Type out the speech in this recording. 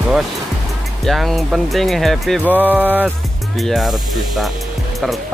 Bos. Yang penting happy bos, biar bisa tertawa.